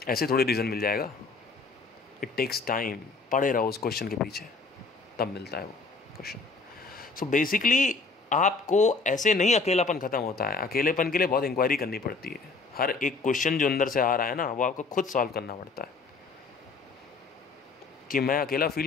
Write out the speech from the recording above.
ऐसे थोड़े रीज़न मिल जाएगा। It takes time, पड़े रहो उस क्वेश्चन के पीछे, तब मिलता है वो question. So basically आपको ऐसे नहीं अकेलापन खत्म होता है, अकेलेपन के लिए बहुत इंक्वायरी करनी पड़ती है। हर एक क्वेश्चन जो अंदर से आ रहा है ना, वो आपको खुद सॉल्व करना पड़ता है कि मैं अकेला फील।